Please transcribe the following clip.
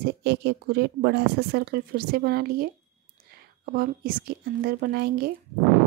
एक एक्यूरेट बड़ा सा सर्कल फिर से बना लिए। अब हम इसके अंदर बनाएंगे।